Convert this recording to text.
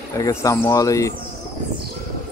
Pega essa mola aí.